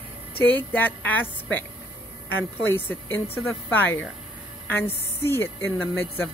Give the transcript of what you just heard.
Take that aspect and place it into the fire and see it in the midst of